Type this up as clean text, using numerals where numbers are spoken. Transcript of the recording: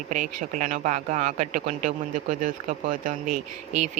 ప్రేక్షకులను బాగా ఆకట్టుకుంటూ ముందుకు దూసుకుపోతోంది. ఈ.